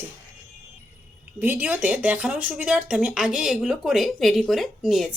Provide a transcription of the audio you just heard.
ভিডিওতে দেখানোর সুবিধার্থে আমি আগেই এগুলো করে রেডি করে নিয়েছি।